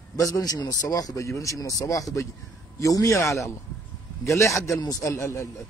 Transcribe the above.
بس بمشي من الصباح وبجي، بمشي من الصباح وبجي يوميا على الله. قال لي حق.